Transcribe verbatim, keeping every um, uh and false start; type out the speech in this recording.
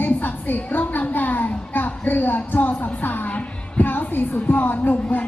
ทพศักดิ์สิทธิ์ร่องน้ำแดงกับเรือชอสามสามเท้าสีสุนทรหนุ่มเมือง